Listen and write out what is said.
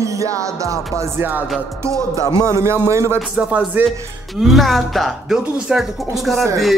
Rapaziada, toda. Mano, minha mãe não vai precisar fazer nada. Deu tudo certo, os caras